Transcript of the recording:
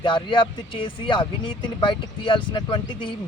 దర్యాప్తు చేసి అవినీతిని బయటకు తీయాల్సినటువంటిది.